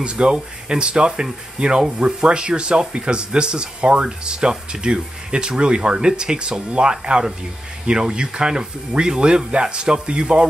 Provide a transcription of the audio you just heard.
Go and stuff, and, you know, refresh yourself, because this is hard stuff to do. It's really hard, and it takes a lot out of you. You know, you kind of relive that stuff that you've already